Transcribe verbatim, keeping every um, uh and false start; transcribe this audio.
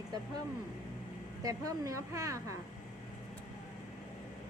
แต่เพิ่ม แต่เพิ่มเนื้อผ้าค่ะ